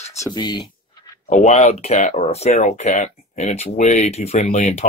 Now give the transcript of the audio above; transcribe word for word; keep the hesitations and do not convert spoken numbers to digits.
to be a wild cat or a feral cat, and it's way too friendly and